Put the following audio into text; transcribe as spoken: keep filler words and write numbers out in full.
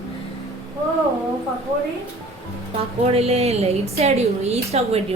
ఓ పకోడీ. పకోడీలే ఏం లే. ఇటు సైడ్ చూడు, ఈ స్టాక్ పెట్టి.